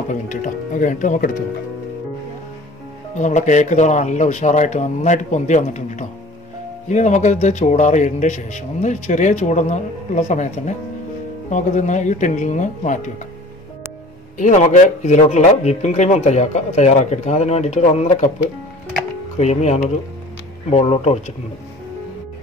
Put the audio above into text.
40 minute കേട്ടോ. അത് കഴിഞ്ഞിട്ട് നമുക്ക് എടുത്ത് നോക്കാം. അപ്പോൾ നമ്മുടെ കേക്ക് ഇത് നല്ല ഉഷാറായിട്ട് നന്നായിട്ട് പൊന്തി വന്നിട്ടുണ്ട് കേട്ടോ. ഇനി നമുക്കിത് ചൂടാറിയതിന്റെ ശേഷം ഒന്ന് ചെറിയ ചൂടൊന്നുള്ള സമയത്ത് തന്നെ നമുക്കിതൊന്ന് ഈ ടിന്നിൽ നിന്ന് മാറ്റി വെക്കാം. ഇനി നമുക്ക് ഇതിലോട്ടുള്ള വിപ്പിംഗ് ക്രീമും തയ്യാറാക്കിയെടുക്കാം. അതിന് വേണ്ടിയിട്ട് ഒരു 1.5 കപ്പ് ക്രീം ഞാനൊരു ബോളിലോട്ട് ഒഴിച്ചിട്ടുണ്ട്.